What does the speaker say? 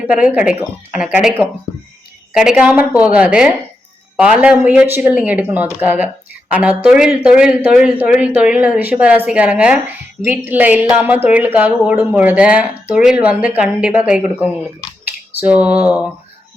பிறகு கிடைக்கும். ஆனால் கிடைக்கும், கிடைக்காமல் போகாது. பல முயற்சிகள் நீங்கள் எடுக்கணும் அதுக்காக. ஆனால் தொழில் தொழில் தொழில் தொழில் தொழில் ரிஷபராசிக்காரங்க வீட்டில் இல்லாமல் தொழிலுக்காக ஓடும் பொழுது தொழில் வந்து கண்டிப்பாக கை கொடுக்கும் உங்களுக்கு. ஸோ.